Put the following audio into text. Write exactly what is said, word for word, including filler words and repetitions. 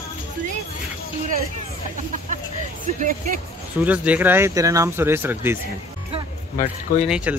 सूरज सूरज देख रहा है, तेरा नाम सुरेश रख दी इसने, बट कोई नहीं चल।